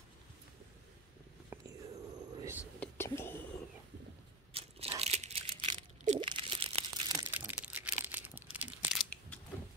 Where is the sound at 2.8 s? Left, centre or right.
Centre.